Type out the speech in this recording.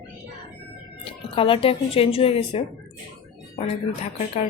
কালারটা এখন চেঞ্জ হয়ে গেছে অনেকদিন থাকার কারণে।